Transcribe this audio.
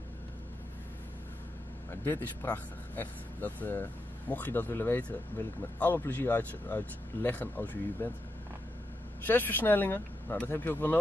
Maar dit is prachtig, echt. Dat, mocht je dat willen weten, wil ik met alle plezier uitleggen als u hier bent. 6 versnellingen, nou dat heb je ook wel nodig.